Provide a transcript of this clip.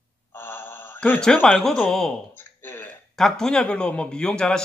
아, 그 저 말고도 예. 각 분야별로 뭐 미용 잘하시는.